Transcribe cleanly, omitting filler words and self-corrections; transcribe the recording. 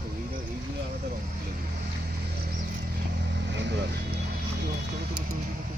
এইগুলো আলাদা রং বন্ধ রাখছি।